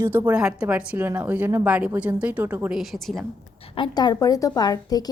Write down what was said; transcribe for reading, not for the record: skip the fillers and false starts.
জুতো পরে হাঁটতে পারছিল না, ওই জন্য বাড়ি পর্যন্তই টোটো করে এসেছিলাম। আর তারপরে তো পার্ক থেকে।